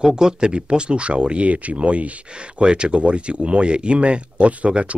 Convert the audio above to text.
Ko god ne bi poslušao riječi mojih koje će govoriti u moje ime, od toga ću.